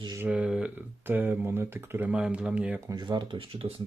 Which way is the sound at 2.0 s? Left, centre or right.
Centre.